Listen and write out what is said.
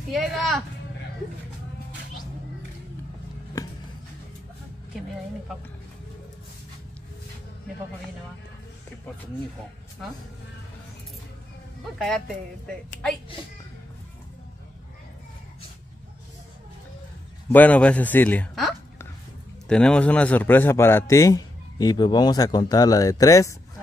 Ciega. Que me da ahí mi papá. Mi papá viene, va. ¿Qué pasa, mi hijo? ¿Ah? Pues cállate. Ay. Bueno, pues Cecilia. ¿Ah? Tenemos una sorpresa para ti y pues vamos a contar la de 3.